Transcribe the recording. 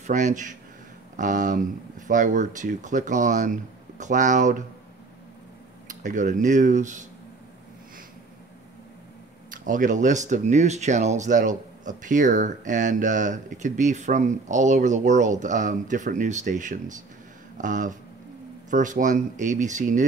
French. If I were to click on cloud, I go to news, I'll get a list of news channels that'll appear, and it could be from all over the world, different news stations. First one, ABC.